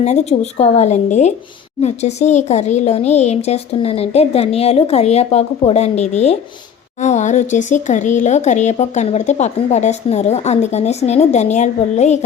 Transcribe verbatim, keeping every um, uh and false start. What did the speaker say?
అన్నది చూసుకోవాలండి. నేను వచ్చేసి ఈ కర్రీలోని ఏం చేస్తున్నానంటే ధనియాలు కరివేపాకు పొడి అండి ఇది. మా వారు వచ్చేసి కర్రీలో కరివేపాకు కనబడితే పక్కన పడేస్తున్నారు. అందుకనేసి నేను ధనియాల పొడిలో ఈ.